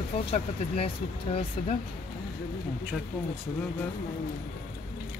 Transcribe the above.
Какво очаквате днес от съда? Очаквам от съда да